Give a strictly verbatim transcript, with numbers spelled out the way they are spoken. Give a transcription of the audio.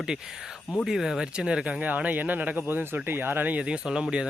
மூடி வச்சுன்னு இருக்காங்க. ஆனால் என்ன நடக்க போகுதுன்னு சொல்லிட்டு யாராலையும் எதையும் சொல்ல முடியாது.